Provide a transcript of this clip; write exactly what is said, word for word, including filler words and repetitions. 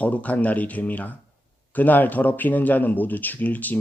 거룩한 날이 됨이라. 그날 더럽히는 자는 모두 죽일지.